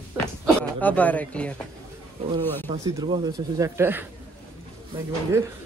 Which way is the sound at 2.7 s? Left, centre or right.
Centre.